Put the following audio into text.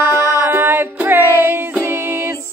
Crazy.